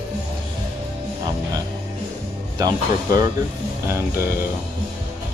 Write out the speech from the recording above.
I'm down for a burger and.